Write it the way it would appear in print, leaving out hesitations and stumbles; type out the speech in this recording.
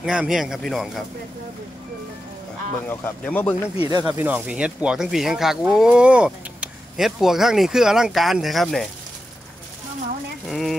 งามแฮงครับพี่น้องครับ เบิ่งเอาครับ เดี๋ยวมาเบิ่งทั้งพี้เด้อครับพี่น้อง พี้เห็ดปวกทั้งพี้แฮงคัก โอ้ เห็ดปวกทางนี้คืออลังการแท้ครับเนี่ย มาเหมาเนี่ย